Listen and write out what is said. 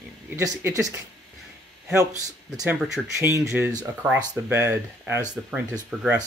It just helps the temperature changes across the bed as the print is progressing.